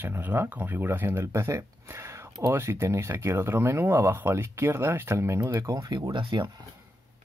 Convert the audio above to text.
Se nos va, configuración del PC. O si tenéis aquí el otro menú, abajo a la izquierda está el menú de configuración.